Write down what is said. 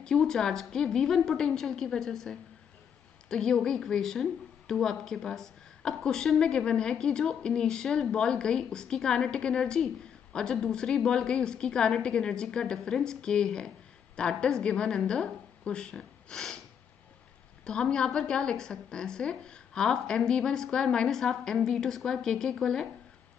Q charge के V1 potential की वजह से। तो ये हो गई इक्वेशन 2 आपके पास। अब क्वेश्चन में गिवन है कि जो इनिशियल बॉल गई उसकी काइनेटिक एनर्जी और जो दूसरी बॉल गई उसकी काइनेटिक एनर्जी का डिफरेंस के है, that is given in the question. तो हम यहाँ पर क्या लिख सकते हैं इसे? Half m v1 square minus half m v2 square k के इक्वल है।